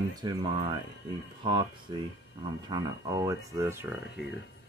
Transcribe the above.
Into my epoxy, I'm trying to, oh, it's this right here.